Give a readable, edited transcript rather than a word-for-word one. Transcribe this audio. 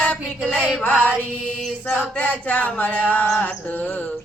पिकलंय भारी सवत्याच्या मळ्यात.